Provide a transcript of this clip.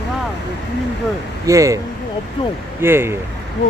뭐 주민들, 예. 그리고 업종, 예, 예. 뭐.